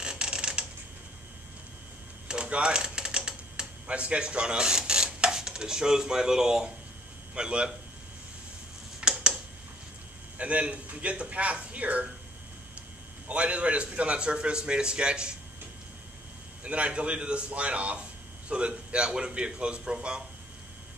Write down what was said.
So I've got my sketch drawn up that shows my lip. And then to get the path here, all I did was I just picked on that surface, made a sketch, and then I deleted this line off so that that wouldn't be a closed profile.